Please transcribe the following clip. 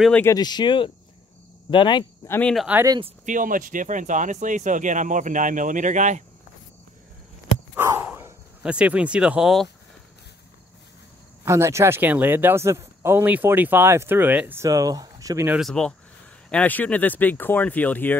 Really good to shoot. Then I mean, I didn't feel much difference, honestly. So again, I'm more of a 9mm guy. Let's see if we can see the hole on that trash can lid. That was the only 45 through it, so should be noticeable. And I shoot into this big cornfield here.